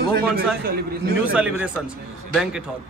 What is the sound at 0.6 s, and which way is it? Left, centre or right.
Speech, right.